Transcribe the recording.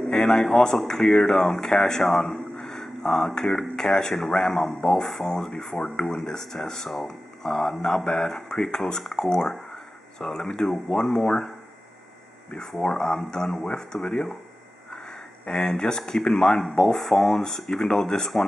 And I also cleared cache and RAM on both phones before doing this test, so not bad, pretty close score. So let me do one more before I'm done with the video. And just keep in mind, both phones, even though this one